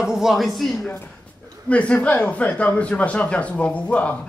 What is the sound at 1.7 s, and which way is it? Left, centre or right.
A man's voice, centre.